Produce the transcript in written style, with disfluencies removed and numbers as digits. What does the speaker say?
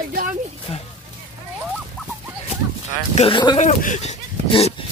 Go, go, go.